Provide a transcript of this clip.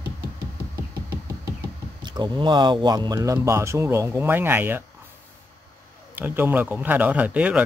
Cũng quần mình lên bờ xuống ruộng cũng mấy ngày á. Nói chung là cũng thay đổi thời tiết rồi.